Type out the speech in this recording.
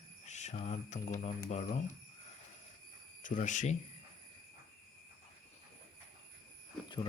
7 গুণন 12 84।